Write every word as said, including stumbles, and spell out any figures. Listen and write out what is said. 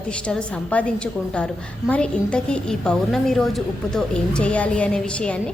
ప్రతిష్టలు సంపాదించుకుంటారు. మరి ఇంతకీ ఈ పౌర్ణమి రోజు ఉప్పుతో ఏం చేయాలి అనే విషయాన్ని.